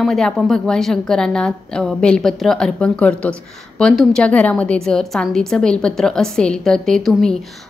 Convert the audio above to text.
मध्ये आपण भगवान शंकरांना बेलपत्र अर्पण करतोच, पण तुमच्या घरामध्ये जर चांदीचं बेलपत्र असेल तर ते तुम्ही